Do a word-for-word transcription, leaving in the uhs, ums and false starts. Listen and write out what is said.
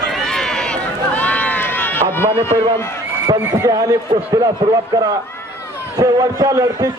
आदमाने पैलवान, पंच घ्या आणि कुस्तीला सुरुवात करा. शेवटच्या लढतीत.